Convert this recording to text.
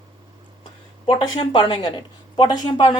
Potassium permanganate. Potassium.